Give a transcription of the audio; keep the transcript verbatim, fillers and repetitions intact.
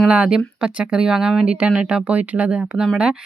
ഞങ്ങൾ ആദ്യം പച്ചക്കറി വാങ്ങാൻ വേണ്ടിയിട്ടാണ് കേട്ടോ പോയിട്ടുള്ളത്. അപ്പോൾ നമ്മുടെ.